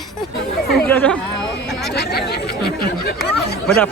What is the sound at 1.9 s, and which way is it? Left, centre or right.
Speech, left.